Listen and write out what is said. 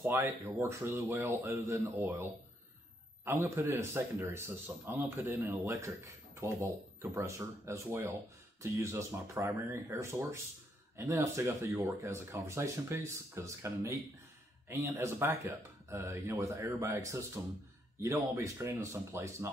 Quiet, it works really well other than the oil. I'm gonna put in a secondary system. I'm gonna put in an electric 12-volt compressor as well to use as my primary air source. And then I've still got the York as a conversation piece because it's kind of neat. And as a backup, you know, with the airbag system, you don't want to be stranded someplace and not